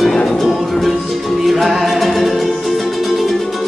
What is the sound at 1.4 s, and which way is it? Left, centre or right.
Music, centre.